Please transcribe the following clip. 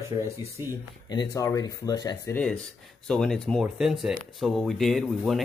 As you see, and it's already flush as it is. So when it's more thinset. So what we did, we went